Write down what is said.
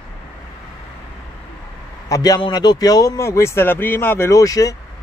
Abbiamo una doppia home, questa è la prima, veloce.